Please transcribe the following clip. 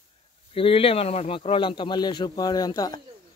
ఇవి వీళ్ళేమన్నమాట మా కుర్రోళ్ళు అంతా, మల్లేషు పాడు అంతా.